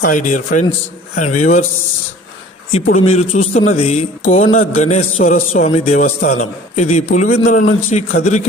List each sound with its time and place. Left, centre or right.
0.0 s a man's voice: left
2.7 s a man's voice: left